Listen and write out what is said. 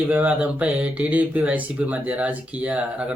వివాదంపై TDP YCP మధ్య రాజకీయ రగడ.